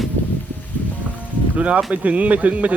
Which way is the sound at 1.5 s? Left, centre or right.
Right.